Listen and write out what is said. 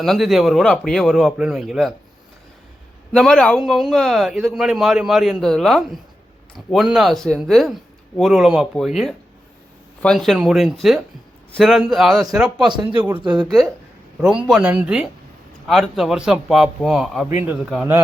நந்திதேவரோடு அப்படியே வருவாப்புலன்னு வைங்களேன். இந்த மாதிரி அவங்கவுங்க இதுக்கு முன்னாடி மாறி மாறி இருந்ததெல்லாம் ஒன்றா சேர்ந்து ஊர்வலமாக போய் ஃபங்க்ஷன் முடிஞ்சு அதை சிறப்பாக செஞ்சு கொடுத்ததுக்கு ரொம்ப நன்றி, அடுத்த வருஷம் பார்ப்போம் அப்படின்றதுக்கான.